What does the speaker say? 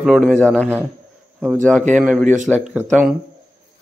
Upload में जाना है। अब जाके मैं वीडियो सेलेक्ट करता हूँ।